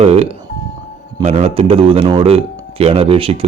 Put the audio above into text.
മരണത്തിന്റെ ദൂതനോട് കേണപേക്ഷിക്കുന്നു.